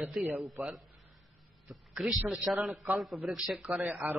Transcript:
है ऊपर, तो कृष्ण चरण कल्प वृक्ष करे।